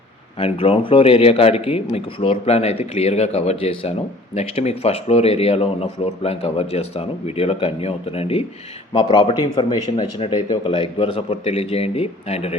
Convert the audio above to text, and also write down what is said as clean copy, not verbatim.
And ground floor area కాడికి మీకు floor plan అయితే క్లియర్గా కవర్ చేశాను. నెక్స్ట్ మీకు ఫస్ట్ ఫ్లోర్ ఏరియాలో ఉన్న floor plan cover చేస్తాను. వీడియోలో కంటిన్యూ అవుతుందండి. మా ప్రాపర్టీ ఇన్ఫర్మేషన్ నచ్చినట్టయితే ఒక లైక్ ద్వారా సపోర్ట్ తెలియజేయండి. అండ్.